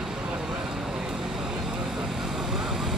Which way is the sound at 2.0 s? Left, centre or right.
Centre.